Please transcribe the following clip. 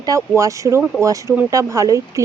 এটা ওয়াশরুমটা ভালোই।